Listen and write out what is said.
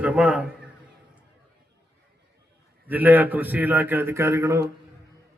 ನಮ್ಮ ಜಿಲ್ಲೆಯ ಕೃಷಿ ಇಲಾಖೆ ಅಧಿಕಾರಿಗಳು.